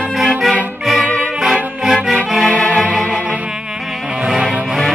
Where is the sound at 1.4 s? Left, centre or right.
Centre.